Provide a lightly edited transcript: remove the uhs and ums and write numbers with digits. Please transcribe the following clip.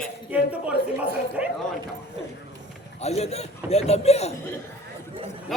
எடுத்து போற சிம்மாசனத்தை. ஐயோ, டேய் தம்பி.